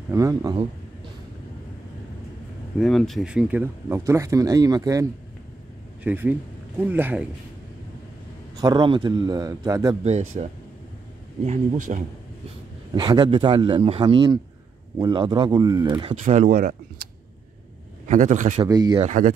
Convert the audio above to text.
تمام اهو زي ما أنتم شايفين كده. لو طلعت من اي مكان شايفين كل حاجة خرمت بتاع دباسه يعني. بص اهو الحاجات بتاع المحامين والادراج اللي يحط فيها الورق، الحاجات الخشبية، الحاجات.